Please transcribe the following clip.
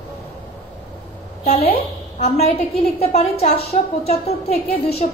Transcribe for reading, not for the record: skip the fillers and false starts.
তাহলে আমরা এটা কি লিখতে পারি? 475 থেকে 200।